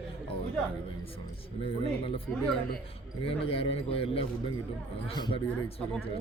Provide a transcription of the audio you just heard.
Oh, thank you, thank you so much. പിന്നെ ഇവിടെ നല്ല ഫുഡ് ആയതുകൊണ്ട് വിനീതേട്ടന്റെ കാരവാനിൽ പോയ എല്ലാ ഫുഡും കിട്ടും. അത് അടിപൊളി എക്സ്പീരിയൻസ്.